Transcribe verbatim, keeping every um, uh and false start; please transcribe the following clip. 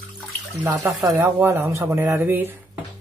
La taza de agua la vamos a poner a hervir.